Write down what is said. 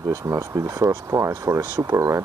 This must be the first prize for a super red.